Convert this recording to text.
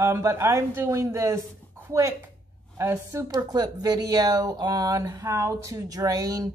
But I'm doing this quick Superclip video on how to drain